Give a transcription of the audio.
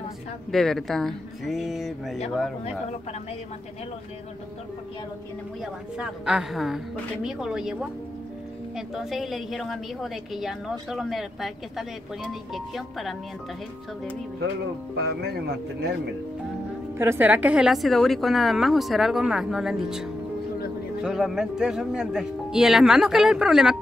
De verdad. Sí, me llevaron. Con eso solo para medio mantenerlo, le dijo el doctor, porque ya lo tiene muy avanzado. Ajá. Porque mi hijo lo llevó. Entonces le dijeron a mi hijo de que ya no solo para que estarle poniendo inyección para mientras él sobrevive. Solo para medio mantenerme. Pero ¿será que es el ácido úrico nada más o será algo más? No le han dicho. Solamente eso me han dicho. ¿Y en las manos qué es el problema?